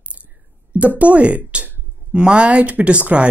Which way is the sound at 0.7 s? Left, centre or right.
Right.